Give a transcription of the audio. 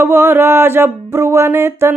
ರಾಜಬ್ರುವನೆ.